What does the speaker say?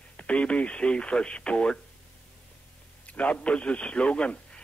BBC for sport. That was the slogan.